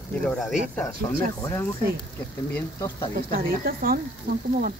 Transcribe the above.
Y doraditas, son mejores, mujer, Sí. Que estén bien tostaditas. Tostaditas son como.